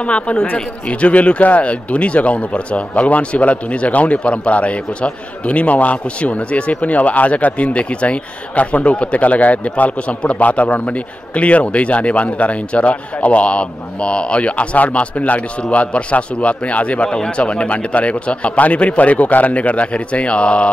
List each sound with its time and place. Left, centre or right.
0.0 s speech: left